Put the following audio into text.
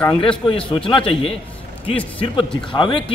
कांग्रेस को ये सोचना चाहिए कि सिर्फ दिखावे की।